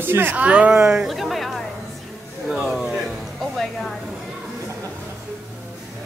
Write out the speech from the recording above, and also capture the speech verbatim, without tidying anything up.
She's crying. Look at my eyes. No. Oh my god.